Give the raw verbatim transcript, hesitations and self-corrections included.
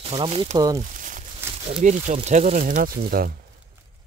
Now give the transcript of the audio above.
소나무 잎은 미리 좀 제거를 해놨습니다.